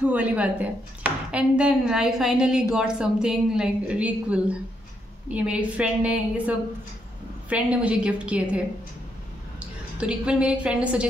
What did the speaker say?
वो वाली बात है। And then I finally got something like Reequil. ये मेरी फ्रेंड ने, ये सब फ्रेंड ने मुझे गिफ्ट किए थे। तो रिक्विल मेरी फ्रेंड ने सजेस्ट।